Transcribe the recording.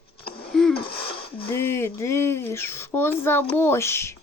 Ди, що за мощь?